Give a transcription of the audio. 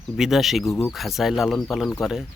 বিদেশি ঘুঘু খাঁচায় লালন পালন করে।